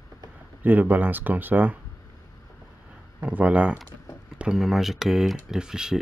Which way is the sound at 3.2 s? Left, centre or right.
Centre.